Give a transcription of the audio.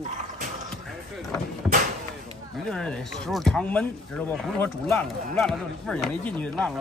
你就是得时候长焖，知道不？不是说煮烂了，煮烂了就味儿也没进去，烂了。